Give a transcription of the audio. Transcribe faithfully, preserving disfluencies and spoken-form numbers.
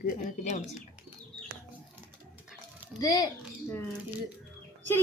எனக்கு இதே பிடிச்சிருக்கு. இது இது. சரி.